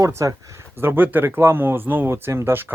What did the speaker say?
Шорцах зробити рекламу знову цим дашкам.